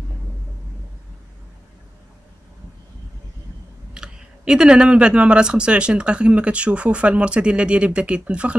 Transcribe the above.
إذا أنا من بعد ما مرات 25 دقيقة كما كتشوفوا فالمرتديلا ديالي بدا كيتنفخ.